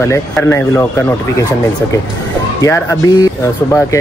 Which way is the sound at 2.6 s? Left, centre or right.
Centre.